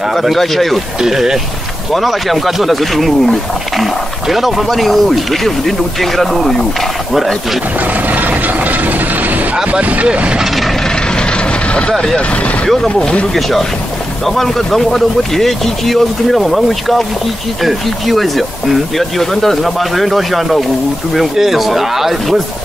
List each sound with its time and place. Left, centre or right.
0.1 s speech: centre
1.0 s speech: centre
1.9 s speech: centre
8.1 s vehicle: right
9.7 s speech: right
13.3 s speech: centre